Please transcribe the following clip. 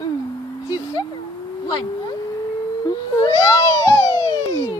2, 1.